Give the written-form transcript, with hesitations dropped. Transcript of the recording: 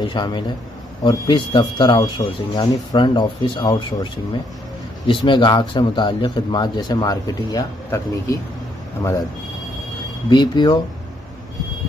शामिल है। और पिस दफ्तर आउटसोर्सिंग यानी front office outsourcing में, जिसमें ग्राहक से मुताल्लिक़ खिदमात जैसे मार्केटिंग या तकनीकी मदद। BPO।